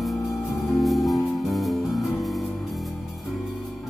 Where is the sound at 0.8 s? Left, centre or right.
Centre.